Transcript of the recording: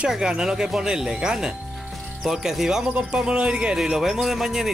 Muchas ganas lo que ponerle, ganas. Porque si vamos con Pamela Jilguero y lo vemos de mañana.